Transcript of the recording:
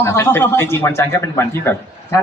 เป็นจริงๆวันจันทร์ก็เป็นวันที่แบบถ้า